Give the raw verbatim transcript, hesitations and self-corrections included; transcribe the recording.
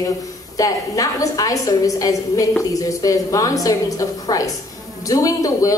That not with eye service as men pleasers, but as bondservants of Christ, doing the will.